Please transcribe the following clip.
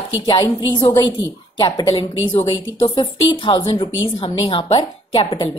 आपकी क्या इंक्रीज हो गई थी, कैपिटल इंक्रीज हो गई थी। तो 50,000 रुपीज हमने यहाँ पर कैपिटल में।